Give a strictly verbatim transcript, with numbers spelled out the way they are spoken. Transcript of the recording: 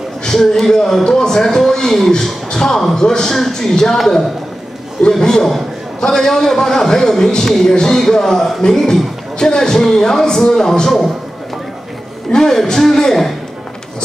是一个多才多艺、唱和诗俱佳的一个笔友。他在幺六八上很有名气，也是一个名笔。现在请杨子朗诵《月之恋》。